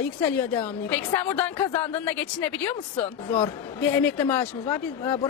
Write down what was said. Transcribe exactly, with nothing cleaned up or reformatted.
Yükseliyor devamlı. Peki sen buradan kazandığında geçinebiliyor musun? Zor. Bir emekli maaşımız var. Biz e,